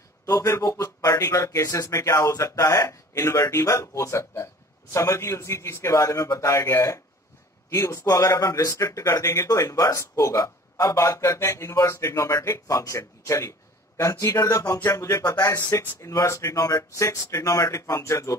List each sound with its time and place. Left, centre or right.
0.3 s speech: left
5.9 s speech: left
15.5 s speech: left